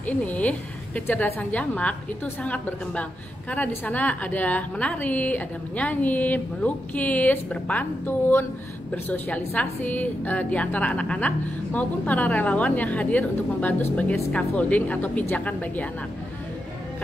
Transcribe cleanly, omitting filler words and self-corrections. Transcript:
Ini kecerdasan jamak itu sangat berkembang karena di sana ada menari, ada menyanyi, melukis, berpantun, bersosialisasi di antara anak-anak maupun para relawan yang hadir untuk membantu sebagai scaffolding atau pijakan bagi anak.